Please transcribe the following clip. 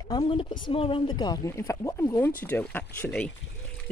I'm going to put some more around the garden. In fact, what I'm going to do actually is